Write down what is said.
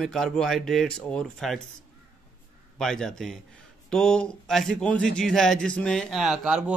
में कार्बोहाइड्रेट्स और फैट्स पाए जाते हैं। तो ऐसी कौन सी चीज़ है जिसमें कार्बो